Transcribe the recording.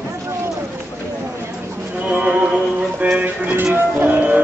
De Cristo.